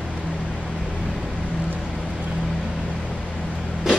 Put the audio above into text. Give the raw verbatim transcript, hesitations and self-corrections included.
(no speech)